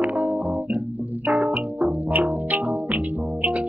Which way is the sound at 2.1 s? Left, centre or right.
Right.